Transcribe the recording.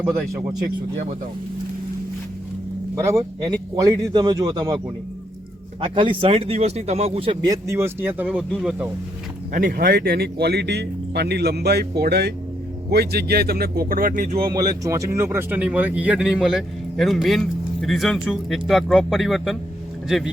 બતાવી શકો છેક સુધી આ બતાવો, બરાબર? એની ક્વોલિટી તમે જુઓ તમાકુની. આ ખાલી 60 દિવસની તમાકુ છે, 2 જ દિવસની. આ તમે બધું જ બતાવો, એની હાઇટ, એની ક્વોલિટી, પાનની લંબાઈ, પહોળાઈ. કોઈ જગ્યાએ તમને કોકડવાટ નહીં જોવા મળે, ચોંચણીનો પ્રશ્ન નહીં મળે, ઈયળ નહીં મળે. એનું મેઇન રીઝન શું? એક તો આ ક્રોપ પરિવર્તન જે.